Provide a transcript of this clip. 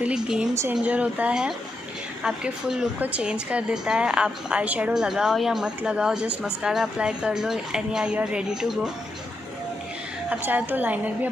Game changer होता है, आपके फुल लुक को चेंज कर देता है। आप आई शेडो लगाओ या मत लगाओ, just mascara apply कर लो and yeah you are ready to go. आप चाहे तो लाइनर भी।